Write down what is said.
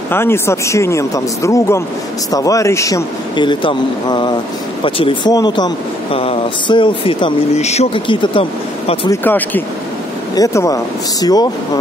А не с общением там с другом, с товарищем или там по телефону, там селфи там, или еще какие-то там отвлекашки. Этого все.